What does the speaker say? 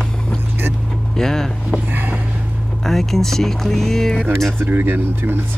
Good. Yeah. I can see clear. I'm going to have to do it again in 2 minutes.